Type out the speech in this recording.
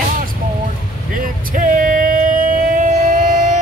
Osborne in 10.